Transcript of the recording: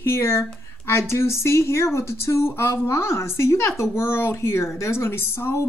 Here, I do see here with the Two of Wands. See, you got the World here. There's going to be so